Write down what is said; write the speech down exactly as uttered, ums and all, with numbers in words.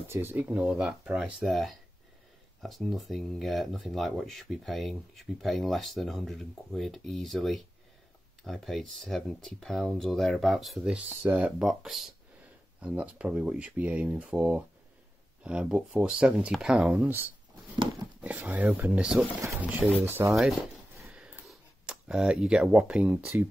It is, ignore that price there. That's nothing, uh, nothing like what you should be paying. You should be paying less than a hundred quid easily. I paid seventy pounds or thereabouts for this uh, box, and that's probably what you should be aiming for. Uh, but for seventy pounds, if I open this up and show you the side, uh, you get a whopping two.